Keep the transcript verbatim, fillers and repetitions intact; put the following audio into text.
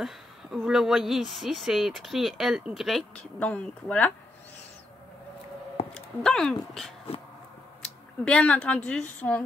Vous le voyez ici, c'est écrit L Y, donc voilà. Donc, bien entendu, son